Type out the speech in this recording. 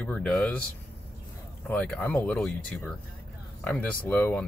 Does. Like, I'm a little YouTuber. I'm this low on